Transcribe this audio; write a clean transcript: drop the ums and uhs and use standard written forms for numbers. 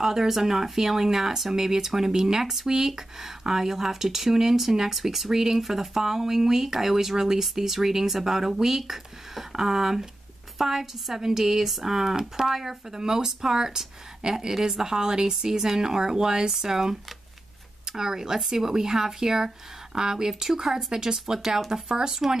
Others, I'm not feeling that, so maybe it's going to be next week. You'll have to tune in to next week's reading for the following week. I always release these readings about a week, 5 to 7 days prior for the most part. It is the holiday season, or it was, so. All right, let's see what we have here. We have two cards that just flipped out. The first one